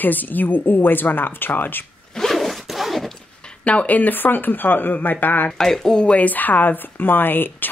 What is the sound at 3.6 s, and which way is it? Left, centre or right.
Speech, left.